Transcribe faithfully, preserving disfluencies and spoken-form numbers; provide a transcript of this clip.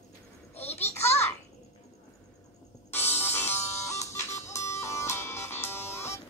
Baby car.